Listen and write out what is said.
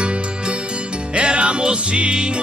Era mocinho.